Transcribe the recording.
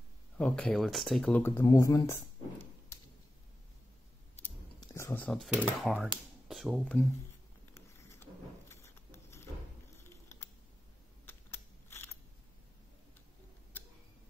Okay, let's take a look at the movement. This was not very hard to open.